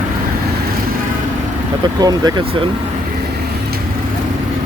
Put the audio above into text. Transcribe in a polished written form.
এতক্ষণ দেখেছেন।